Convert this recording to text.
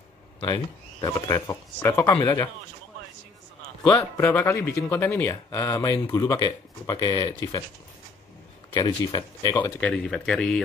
Nah ini dapat Red Fox. Red Fox ambil aja. Gua berapa kali bikin konten ini ya, main bulu pakai Civet. Carry Civet. Kok carry Civet? Carry.